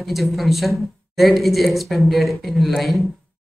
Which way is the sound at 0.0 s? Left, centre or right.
Centre.